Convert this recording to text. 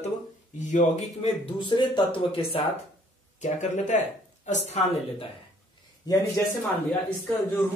यौगिक में दूसरे तत्व के साथ क्या कर लेता है, स्थान ले लेता है। यानी जैसे मान लिया इसका जो।